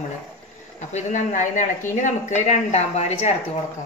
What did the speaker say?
അപ്പോൾ ഇത് നന്നായി ഇളക്കി ഇനി നമുക്ക് രണ്ടാം പാല് ചേർത്ത് കൊടുക്കാം.